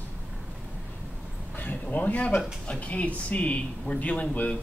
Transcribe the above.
When we have a KC, we're dealing with